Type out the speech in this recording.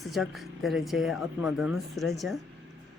Sıcak dereceye atmadığınız sürece.